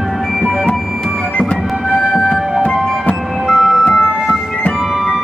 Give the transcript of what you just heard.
(no speech)